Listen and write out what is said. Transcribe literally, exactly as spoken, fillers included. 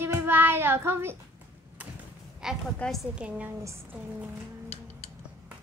Bye bye rồi không. I forgot she can understand.